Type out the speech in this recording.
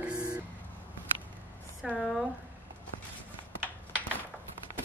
So.